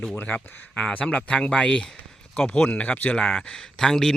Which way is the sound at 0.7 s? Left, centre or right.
Centre.